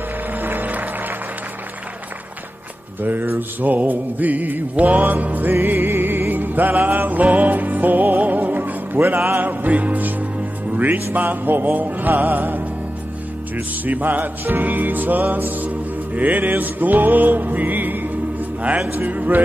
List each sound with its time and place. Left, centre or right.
0.3 s music: right
3.0 s music: right
18.9 s speech: right